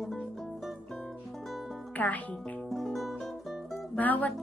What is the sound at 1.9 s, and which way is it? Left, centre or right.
Music, left.